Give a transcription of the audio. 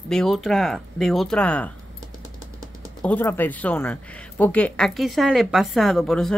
De otra persona. Porque aquí sale pasado, pero